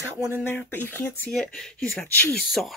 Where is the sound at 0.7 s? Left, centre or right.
Left.